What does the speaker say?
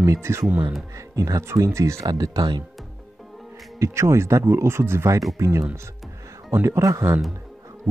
Metis woman in her 20s at the time. A choice that will also divide opinions. On the other hand,